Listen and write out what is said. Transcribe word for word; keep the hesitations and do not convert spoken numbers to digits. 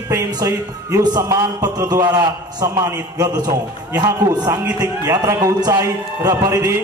प्रेमसहित यो सम्मान पत्रद्वारा सम्मानित गर्दछौँ। यहाँको साङ्गीतिक यात्राको उचाइ र परिधि।